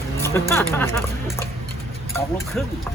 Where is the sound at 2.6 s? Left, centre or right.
Centre.